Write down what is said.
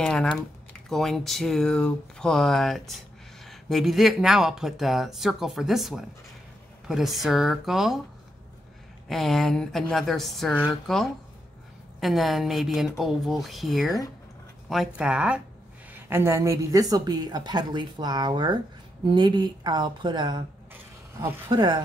And I'm going to put, maybe there, now I'll put the circle for this one. Put a circle and another circle, and then maybe an oval here, like that. And then maybe this will be a petally flower. Maybe I'll put a